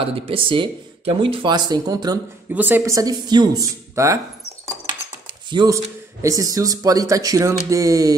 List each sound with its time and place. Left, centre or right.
0.0 s speech: centre
5.5 s speech: centre